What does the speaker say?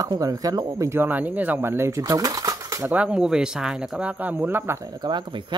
Không cần phải khoét lỗ. Bình thường là những cái dòng bản lề truyền thống ấy, là các bác mua về xài là các bác muốn lắp đặt là các bác phải khoét.